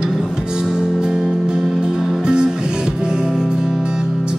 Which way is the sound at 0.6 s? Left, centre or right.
Centre.